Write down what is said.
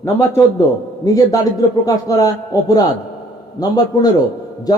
Number 14, নিজের দারিদ্র্য প্রকাশ করা অপরাধ। নাম্বার 15,